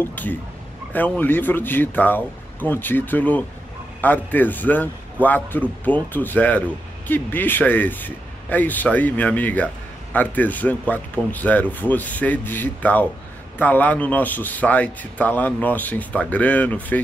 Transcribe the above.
É um livro digital com o título Artesã 4.0. Que bicho é esse? É isso aí, minha amiga. Artesã 4.0, você digital. Tá lá no nosso site, tá lá no nosso Instagram, no